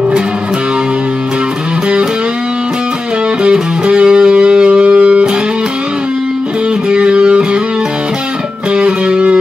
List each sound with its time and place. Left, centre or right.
3.8 s music: right
6.9 s music: right
8.7 s music: right